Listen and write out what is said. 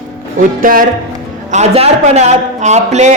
उत्तर, आजारपणात आपले.